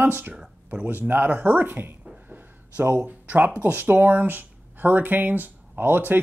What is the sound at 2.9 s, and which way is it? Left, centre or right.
Speech, right.